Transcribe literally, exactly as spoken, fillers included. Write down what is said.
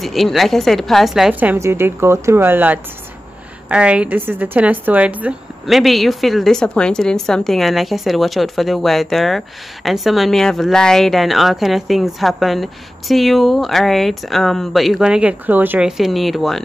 In, like I said, past lifetimes you did go through a lot. All right, this is the Ten of Swords. Maybe you feel disappointed in something, and like I said, watch out for the weather. And someone may have lied and all kind of things happen to you. All right, um, but you're gonna get closure if you need one.